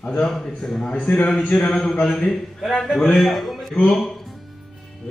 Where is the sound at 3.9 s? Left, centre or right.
Centre.